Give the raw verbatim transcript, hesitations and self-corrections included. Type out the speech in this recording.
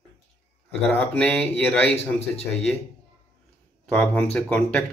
अगर आपने ये राइस हमसे चाहिए तो आप हमसे कांटेक्ट।